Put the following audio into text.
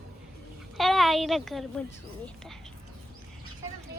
હેડો, આવીને ઘરમાં જોઈએ.